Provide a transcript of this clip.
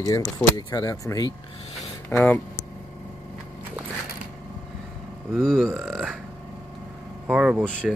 Again, before you cut out from heat. Ugh, horrible shit.